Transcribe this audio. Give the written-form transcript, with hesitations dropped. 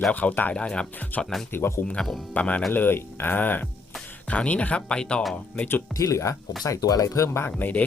แล้วเขาตายได้นะครับช็อตนั้นถือว่าคุ้มครับผมประมาณนั้นเลย คราวนี้นะครับไปต่อในจุดที่เหลือผมใส่ตัวอะไรเพิ่มบ้างใน deck.